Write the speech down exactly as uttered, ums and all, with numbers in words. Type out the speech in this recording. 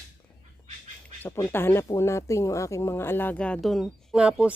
So puntahan na po natin yung aking mga alaga doon. Nga po.